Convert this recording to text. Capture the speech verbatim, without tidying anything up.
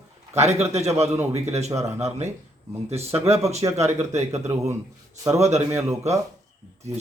कार्यकर्त्याच्या बाजूने उभी केल्याशिवाय राहणार नाही. मग ते सगळ्या पक्षीय कार्यकर्ते एकत्र होऊन सर्व धर्मीय लोक.